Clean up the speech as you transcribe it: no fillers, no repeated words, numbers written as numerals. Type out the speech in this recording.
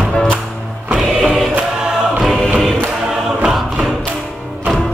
We will rock you.